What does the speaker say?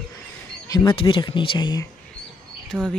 हिम्मत भी रखनी चाहिए। तो अभी।